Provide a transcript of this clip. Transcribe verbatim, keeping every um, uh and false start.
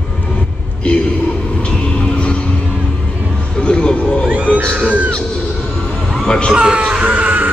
You. A little of all of their stories are there. Much of their strength.